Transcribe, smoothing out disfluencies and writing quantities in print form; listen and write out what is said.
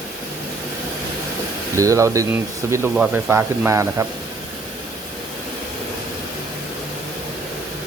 หรือเราดึงสวิตช์ลูกลอยไฟฟ้าขึ้นมานะครับ